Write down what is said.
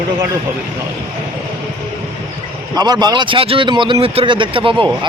ছোটোখাটো হবে। আবার বাংলা ছায়াছবিতে মদন মিত্রকে দেখতে পাবো?